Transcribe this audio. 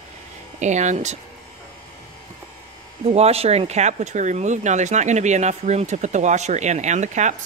And the washer and cap, which we removed. Now there's not going to be enough room to put the washer in and the cap,